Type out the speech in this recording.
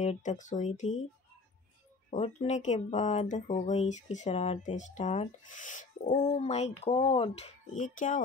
Late तक सोई थी। उठने के बाद हो गई इसकी शरारतें start. Oh my God, ये क्या।